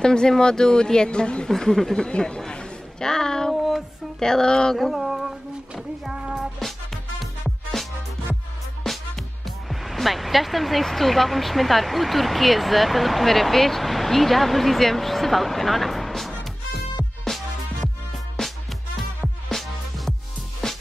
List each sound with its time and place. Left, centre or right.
0.0 s speech: left
1.6 s speech: centre
2.0 s a sound: left
4.2 s speech: centre
4.7 s a sound: centre
8.8 s music: centre
9.7 s speech: centre
18.9 s music: centre